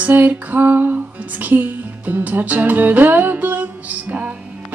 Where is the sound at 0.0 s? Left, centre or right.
Right.